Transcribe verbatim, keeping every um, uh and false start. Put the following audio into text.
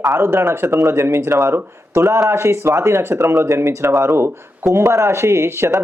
ఆరుద్ర నక్షత్రంలో జన్మించిన వారు, తులారాశి స్వాతి నక్షత్రంలో జన్మించిన వారు, కుంభరాశి శత.